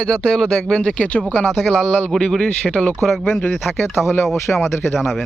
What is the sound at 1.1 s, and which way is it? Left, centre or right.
Speech, left.